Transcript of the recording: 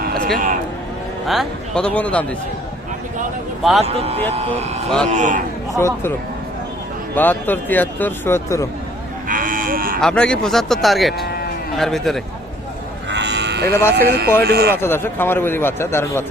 আজকে? হ্যাঁ। কত পর্যন্ত দাম দিচ্ছে? 72, 73। 72, 70, 72, 73, 70। আপনার কি 75 টার্গেট এর ভিতরে? এগুলো বাচ্চা কিন্তু কোয়ালিটিফুল বাচ্চা দর্শক, খামারের বুঝি বাচ্চা, দারুণ বাচ্চা।